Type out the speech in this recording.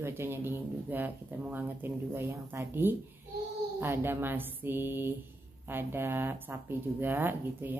Cuacanya dingin juga, kita mau ngangetin juga yang tadi. Ada masih ada sapi juga gitu ya.